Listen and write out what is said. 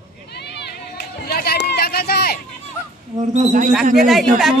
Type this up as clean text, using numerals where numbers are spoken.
Timing टाकायचा आहे. वर्धा संघाचे व्यवस्थापक.